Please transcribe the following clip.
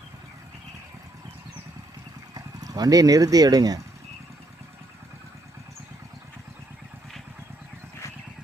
வண்டியை நிறுத்தி எடுங்க.